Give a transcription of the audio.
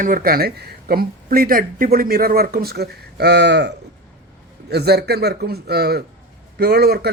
വർക്കാണ്. കംപ്ലീറ്റ് അടിപൊളി മിറർ വർക്കും സെർക്കൻ വർക്കും പേൾ വർക്കും.